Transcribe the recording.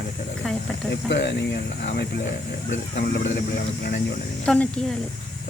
காயப்பட்டு. எப்போ நீங்கள் அமைப்பில் தமிழ் விடுதலை புலிகள் அமைப்பில் இணைஞ்சு கொண்டு நீங்கள்? 97.